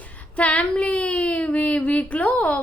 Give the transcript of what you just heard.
Family వీక్లో.